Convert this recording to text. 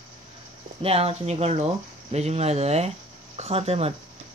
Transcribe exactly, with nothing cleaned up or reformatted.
네, 아무튼 이걸로 매직라이더의 카드만.